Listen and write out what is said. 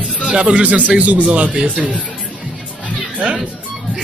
Я покажу всем свои зубы золотые, смотри. А?